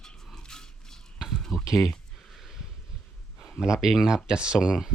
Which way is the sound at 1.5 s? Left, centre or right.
Centre.